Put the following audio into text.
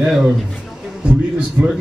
Jeg er jo politisk flygtning.